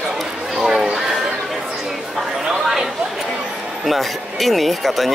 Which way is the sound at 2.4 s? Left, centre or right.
Centre.